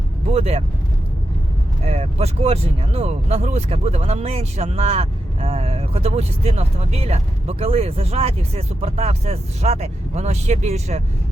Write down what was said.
Буде пошкодження, ну, нагрузка буде, вона менша на ходову частину автомобіля, бо коли зажаті, все супорта, все зжате, воно ще більше.